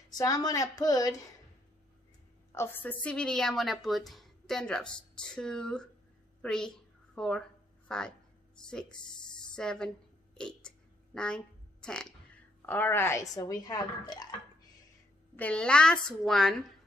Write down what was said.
So I'm gonna put, of the CBD, I'm gonna put 10 drops. 2, 3, 4, 5, 6, 7, 8, 9, 10. All right, so we have that. The last one.